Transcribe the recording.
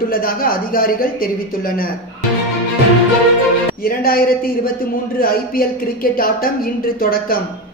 உள்ளதாக அதிகாரிகள் தெரிவித்துள்ளனர். 2023 IPL cricket ஆட்டம் இன்று தொடக்கம்.